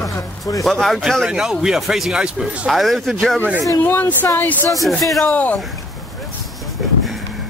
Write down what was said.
Well, I'm telling you, Right now we are facing icebergs. I lived in Germany. Listen, one size doesn't fit all.